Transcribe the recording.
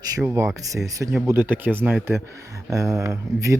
Що в акції? Сьогодні буде таке, знаєте,